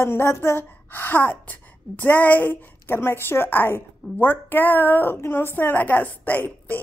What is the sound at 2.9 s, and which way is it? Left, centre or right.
A woman's voice, left.